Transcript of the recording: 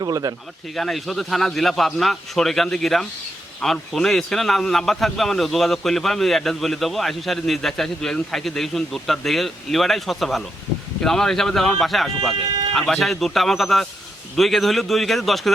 বলে দেন। আমার ঠিকানা ঈশ্বরদী থানা, জেলা পাবনা, সরেকান্দি গ্রাম। আমার ফোনে স্ক্রিনে নাম্বার থাকবে, আমার যোগাযোগ করলে পরে আমি অ্যাড্রেস বলে দেবো। আসি সারি নিজ যাচ্ছে আসি দু একদিন থাকি দেখি শুন দুধটা দেখে লিবাটাই সবচেয়ে ভালো। কিন্তু আমার হিসাবে যে আমার বাসায় আসুক আগে, আর বাসায় দুধটা আমার কথা 2 কেজি হলে 2 কেজি 10 কেজি।